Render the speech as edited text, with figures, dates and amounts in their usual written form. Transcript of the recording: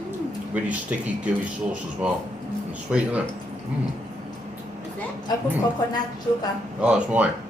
Really sticky, gooey sauce as well. And sweet, isn't it? Mm. I put coconut sugar. Oh, that's why.